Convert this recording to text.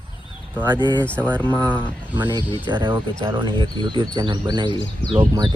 તો આજે સવારમાં મને એક વિચાર આવ્યો કે ચાલો ને એક યુટ્યુબ ચેનલ બનાવી બ્લોગ માટે.